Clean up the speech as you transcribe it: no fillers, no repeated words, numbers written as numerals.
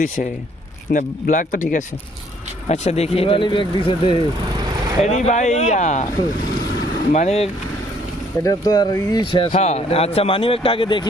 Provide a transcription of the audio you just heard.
দিছে না, ব্ল্যাক তো ঠিক আছে। আচ্ছা দেখি। মানি ব্যাগ দিছে দে। এডি ভাই ইয়া মানে এটা তো আর ই শেষ। হ্যাঁ, আচ্ছা মানি ব্যাগটা আগে দেখি।